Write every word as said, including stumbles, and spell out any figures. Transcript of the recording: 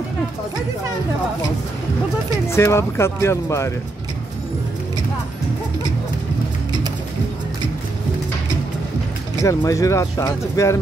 Hadi sen de bak. Bu da senin. Sevabı katlayalım bari. Güzel majörü attı artık verme.